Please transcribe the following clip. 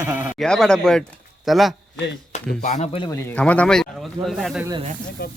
घ्या पटापट, चला. पाना पहिले भले. थांबा थांबा.